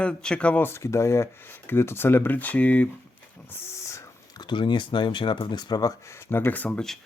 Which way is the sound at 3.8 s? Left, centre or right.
Left.